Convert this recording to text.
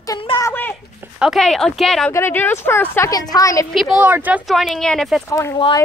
Mallet! Okay, again, I'm gonna do this for a second time. If people are just joining in, if it's going live.